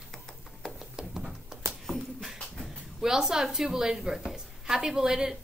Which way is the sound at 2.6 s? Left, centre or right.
Centre.